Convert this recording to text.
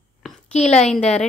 கீழே இந்த ரெட்.